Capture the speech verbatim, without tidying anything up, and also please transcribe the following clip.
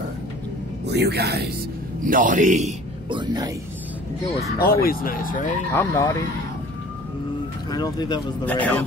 Were you guys naughty or nice? I think it was naughty. Always nice, right? I'm naughty. Mm, I don't think that was the, the right answer.